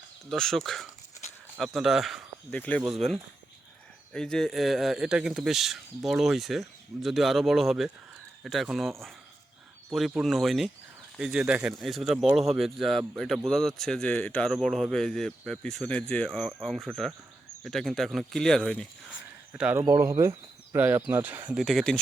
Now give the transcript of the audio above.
দর্শক, আপনারা দেখলেই বুঝবেন, এই যে এটা কিন্তু বেশ বড় হয়েছে, যদিও আরও বড় হবে, এটা এখনও পরিপূর্ণ হয়নি। এই যে দেখেন, এই ছবিটা বড় হবে, যা এটা বোঝা যাচ্ছে যে এটা আরও বড় হবে। এই যে পিছনের যে অংশটা, এটা কিন্তু এখনও ক্লিয়ার হয়নি, এটা আরও বড় হবে, প্রায় আপনার 2 থেকে 3।